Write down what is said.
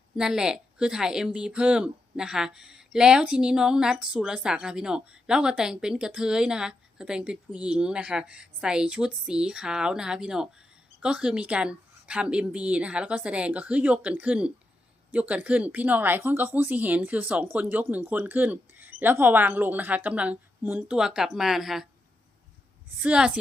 นั่นแหละคือถ่าย MV เพิ่มนะคะ แล้วทีนี้น้องนัทสุรศักดิ์ค่ะพี่น้องเราก็แต่งเป็นกระเทยนะคะก็แต่งเป็นผู้หญิงนะคะ ใส่ชุดสีขาวนะคะ พี่น้อง ก็คือมีการทำ MV นะคะ แล้วก็แสดงก็คือยกกันขึ้น ยกกันขึ้น พี่น้องหลายคนก็คงสิเห็นคือสองคนยกหนึ่งคนขึ้น แล้วพอวางลงนะคะกำลังหมุนตัวกลับมานะคะ เสื้อสี